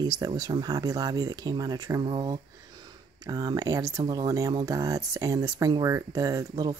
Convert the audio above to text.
Piece that was from Hobby Lobby that came on a trim roll. I added some little enamel dots, and the springwort, the little